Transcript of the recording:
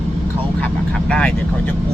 เขาขับอะขับได้แต่เขาจะก